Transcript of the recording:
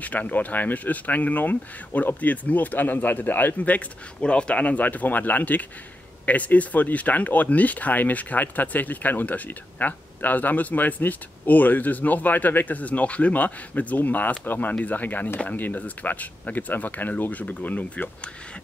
Standortheimisch ist, streng genommen. Und ob die jetzt nur auf der anderen Seite der Alpen wächst oder auf der anderen Seite vom Atlantik, es ist für die Standort-Nicht-Heimischkeit tatsächlich kein Unterschied. Ja? Also da müssen wir jetzt nicht, oh, das ist noch weiter weg, das ist noch schlimmer. Mit so einem Maß braucht man an die Sache gar nicht rangehen, das ist Quatsch. Da gibt es einfach keine logische Begründung für.